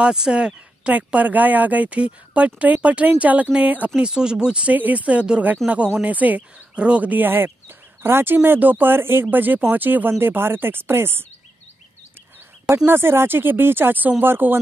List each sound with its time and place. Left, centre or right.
0.0 s speech: centre
0.9 s speech: right
3.9 s speech: centre
4.7 s speech: right
5.6 s speech: centre
6.0 s speech: right
12.8 s speech: right